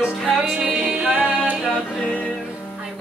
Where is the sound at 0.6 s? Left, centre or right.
Right.